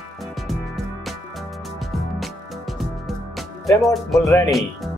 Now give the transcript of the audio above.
Dermot Mulroney.